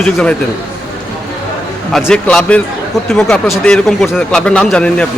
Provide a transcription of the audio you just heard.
অভিযোগ জানাইতেন। আর যে ক্লাবের কর্তৃপক্ষ আপনার সাথে এরকম করছে, ক্লাবের নাম জানেননি আপনি?